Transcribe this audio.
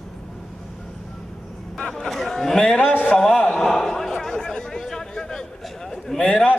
मेरा सवाल।